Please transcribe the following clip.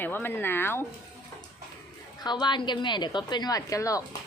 ว่ามันหนาว เข้าบ้านกันแม่เดี๋ยวก็เป็นหวัดกันหรอก